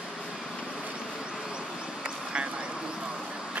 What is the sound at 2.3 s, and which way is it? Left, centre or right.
Vehicle, right.